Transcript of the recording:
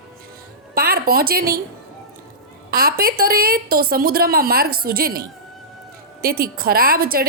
પાર પહોંચે નહીં. આપે તરે તો સમુદ્રમાં માર્ગ સૂજે નહીં. તેથી ખરાબ ચડે.